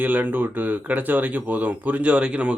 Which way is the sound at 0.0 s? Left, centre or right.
Right.